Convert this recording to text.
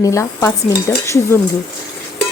5 मिनटं शिजवून घेऊ.